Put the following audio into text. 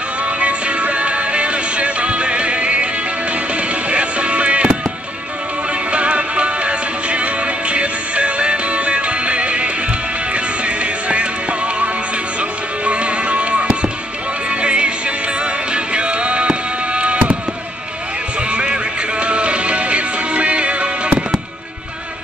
It's a ride in a Chevrolet. It's a man on the moon and fireflies in June and kids selling lemonade. It's cities and farms, it's open arms, one nation under God. It's America. It's a man on the moon.